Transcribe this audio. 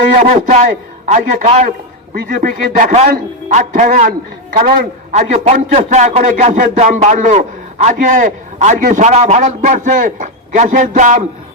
এই অবস্থায় আজকে কার বিজেপিকে দেখান আর ঠেঙান, কারণ আজকে 50 টাকা করে গ্যাসের দাম বাড়লো। আজকে সারা ভারতবর্ষে গ্যাসের দাম।